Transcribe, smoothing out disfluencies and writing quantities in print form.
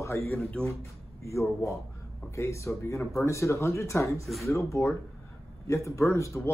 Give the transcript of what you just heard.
How you're gonna do your wall. Okay, so if you're gonna burnish it 100 times, this little board, you have to burnish the wall.